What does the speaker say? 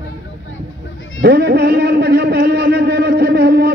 दोनों पहलवान बढ़िया पहलवान है, दोनों अच्छे पहलवान।